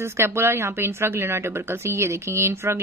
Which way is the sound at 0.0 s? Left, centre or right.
Right.